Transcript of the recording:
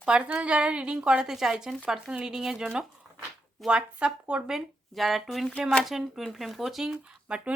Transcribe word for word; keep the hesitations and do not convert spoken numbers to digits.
Personal যারা reading করাতে চাইছেন, পার্সোনাল রিডিংয়ের জন্য হোয়াটসঅ্যাপ করবেন। যারা টুইন ফ্লেম আছেন, twin flame coaching বা টুইন।